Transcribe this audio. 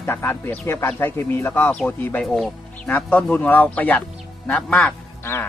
จากการเปรียบเทียบการใช้เคมีแล้วก็ 4T Bio นะครับต้นทุนของเราประหยัดนะครับมาก